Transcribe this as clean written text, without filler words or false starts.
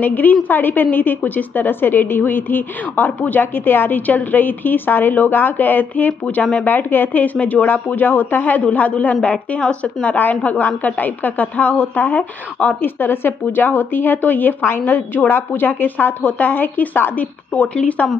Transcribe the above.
Green sari पहनी थी, कुछ इस तरह से रेडी हुई थी और पूजा की तैयारी चल रही थी। सारे लोग आ गए थे, पूजा में बैठ गए थे। इसमें जोड़ा पूजा होता है, दूल्हा दुल्हन बैठते हैं और सत्यनारायण भगवान का टाइप का कथा होता है और इस तरह से पूजा होती है। तो ये फाइनल जोड़ा पूजा के साथ होता है कि शादी टोटली।